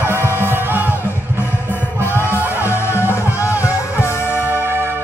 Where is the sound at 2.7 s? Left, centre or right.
Left.